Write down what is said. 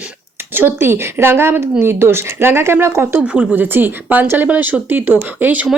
সত্যি রাঙ্গা আমাদের নির্দোষ, রাঙ্গাকে আমরা কত ভুল বুঝেছি। পাঞ্চালি বলে, সত্যিই তো এই সময়।